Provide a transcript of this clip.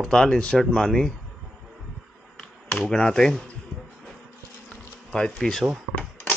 Portal, insert money. Hulugan natin. Kahit piso.